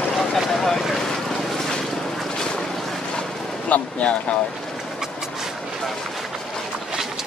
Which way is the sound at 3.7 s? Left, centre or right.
Left.